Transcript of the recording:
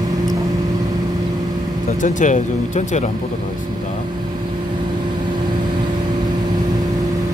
자, 전체를 한번 보도록 하겠습니다.